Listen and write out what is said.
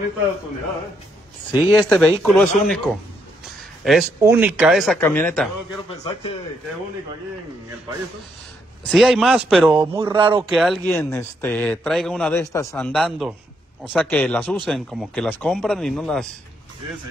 Bonita unidad, ¿eh? Sí, este vehículo es único. Es única esa camioneta. Yo quiero pensar que es único aquí en el país, ¿no? Sí hay más, pero muy raro que alguien traiga una de estas andando. O sea, que las usen, como que las compran y no las... Sí.